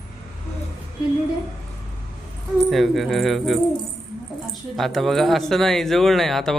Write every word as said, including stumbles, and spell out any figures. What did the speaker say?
पिल्लुडे. हे बघ, हे बघ, हे बघ. आता बघा, असं नाही, जवळ नाही आता.